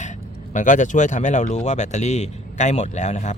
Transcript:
มันก็จะช่วยทำให้เรารู้ว่าแบตเตอรี่ใกล้หมดแล้วนะครับ